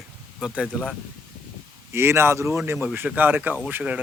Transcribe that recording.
ಗೊತ್ತಾಯ್ತಲ್ಲ? ಏನಾದರೂ ನಿಮ್ಮ ವಿಷಕಾರಕ ಅಂಶಗಳ.